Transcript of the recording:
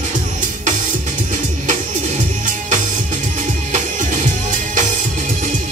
(no speech)